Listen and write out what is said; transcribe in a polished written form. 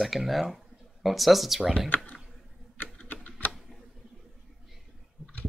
Second now. Oh, it says it's running.